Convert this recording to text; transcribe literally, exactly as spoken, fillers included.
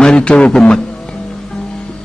Mary Teuw ko mag.